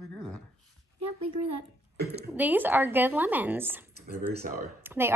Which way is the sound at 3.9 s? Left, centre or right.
Right.